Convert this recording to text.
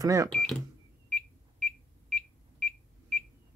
An amp.